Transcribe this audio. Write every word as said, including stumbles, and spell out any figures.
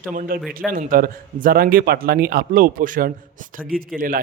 शिष्टमंडळ भेटल्यानंतर जरांगे पाटलांनी आपलं उपोषण स्थगित केलेलं आहे.